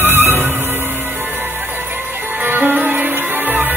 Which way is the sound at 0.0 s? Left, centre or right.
Right.